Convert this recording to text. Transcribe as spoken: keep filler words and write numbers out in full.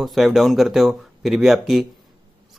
Swipe down करते हो फिर भी आपकी।